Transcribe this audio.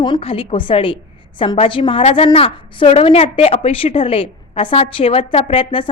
होऊन खाली कोसळले. संभाजी महाराजांना सोडवण्यात ते अपयशी ठरले. असा शेवटचा प्रयत्न.